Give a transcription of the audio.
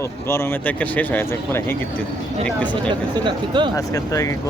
গরমে তো একটা শেষ হয়েছে, পুরো হেঁকিতে দেখতেছে। আজকে তো।